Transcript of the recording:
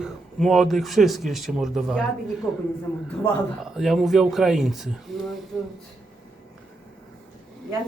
Młodych, wszystkich żeście mordowali. Ja by nikogo nie zamordowała. Ja mówię Ukraińcy. No to. Ja.